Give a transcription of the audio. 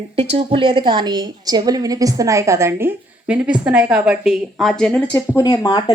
కంటి చూపు లేదు కానీ చెవులు వినిపిస్తున్నాయి కదండి, వినిపిస్తున్నాయి కాబట్టి ఆ జనులు చెప్పుకునే మాటలు.